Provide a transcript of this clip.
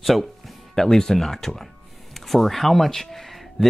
So that leaves the Noctua. For how much this